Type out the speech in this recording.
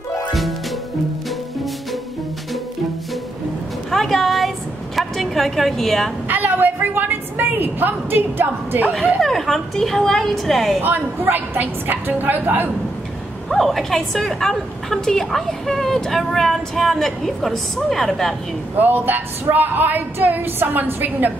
Hi guys, Captain Coco here. Hello everyone, it's me, Humpty Dumpty. Oh, hello Humpty, how are you today? I'm great, thanks Captain Coco. Oh, okay, so Humpty, I heard around town that you've got a song out about you. Well, that's right, I do. Someone's written a